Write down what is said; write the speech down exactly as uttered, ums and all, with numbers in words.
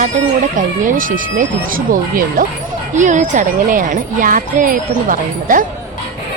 കൂടെ കഴിഞ്ഞതിന് ശേഷമേ തിരിച്ചു പോവുകയുള്ളൂ. ഈ ഒരു ചടങ്ങിനെയാണ് യാത്രയയപ്പെന്ന് പറയുന്നത്.